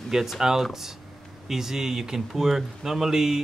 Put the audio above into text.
Gets out easy, you can pour. Normally,